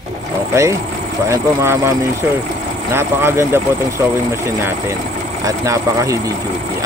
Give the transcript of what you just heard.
Okay? So ayan po mga ma'am and sir, napakaganda po itong sewing machine natin at napaka heavy duty.